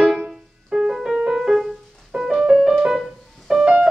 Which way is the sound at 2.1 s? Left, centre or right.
Centre.